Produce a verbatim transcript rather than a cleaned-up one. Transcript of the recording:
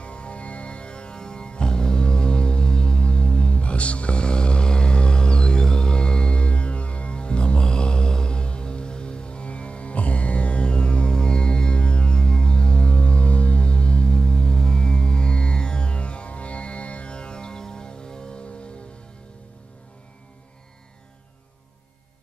Om Bhaskaraya Namaha. Om.